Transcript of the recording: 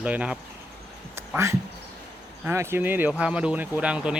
เลยนะครับ ไป คลิปนี้เดี๋ยวพามาดูในโกดังตัวนี้